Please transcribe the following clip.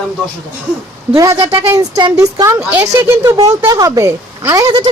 10,000 টাকা। 2000 টাকা instant discount, এসে কিন্তু বলতে হবে। 2500।